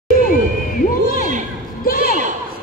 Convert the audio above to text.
2, 1, go!